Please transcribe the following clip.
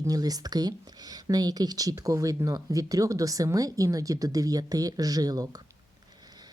Листки, на яких чітко видно від 3 до 7, іноді до 9 жилок.